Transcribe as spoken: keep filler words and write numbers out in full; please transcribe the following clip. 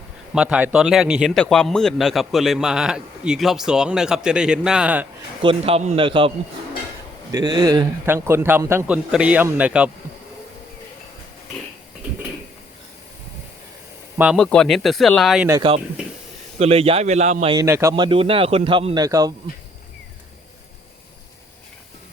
มาถ่ายตอนแรกนี่เห็นแต่ความมืดนะครับ ก็เลยมาอีกรอบสองนะครับ จะได้เห็นหน้าคนทำนะครับ เด้อทั้งคนทำทั้งคนเตรียมนะครับ มาเมื่อก่อนเห็นแต่เสื้อลายนะครับ ก็เลยย้ายเวลาใหม่นะครับ มาดูหน้าคนทำนะครับ